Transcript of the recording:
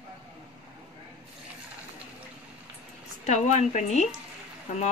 stove on பண்ணி நம்ம